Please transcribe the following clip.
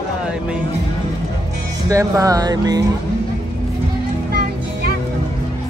By me, stand by me.